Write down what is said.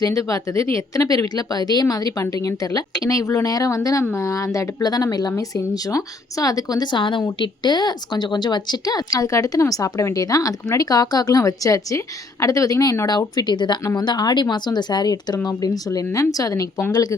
பார்த்தது. இது எத்தனை பேர் வீட்டில் இதே மாதிரி பண்ணுறீங்கன்னு தெரில. ஏன்னா இவ்வளோ நேரம் வந்து நம்ம அந்த அடுப்பில் தான் நம்ம எல்லாமே செஞ்சோம். ஸோ அதுக்கு வந்து சாதம் ஊட்டிட்டு கொஞ்சம் கொஞ்சம் வச்சுட்டு அதுக்கு அடுத்து நம்ம சாப்பிட வேண்டியதுதான். அதுக்கு முன்னாடி காக்காக்கெலாம் வச்சாச்சு. அடுத்து பார்த்திங்கன்னா என்னோடய அவுட்ஃபிட் இதுதான். நம்ம வந்து ஆடி மாதம் இந்த சாரீ எடுத்திருந்தோம் அப்படின்னு சொல்லியிருந்தேன். ஸோ அது இன்றைக்கி பொங்கலுக்கு.